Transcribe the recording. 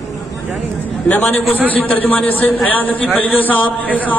मेहमान खुसूसी तर्जुमान सिंध अयाज़ लतीफ़ पलीजो साहब।